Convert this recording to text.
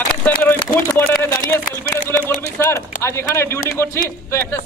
পাকিস্তানের ওই পুঞ্চ বর্ডারে দাঁড়িয়ে সেলফিটা তুলে বলবি, স্যার আজ এখানে ডিউটি করছি, তো একটা।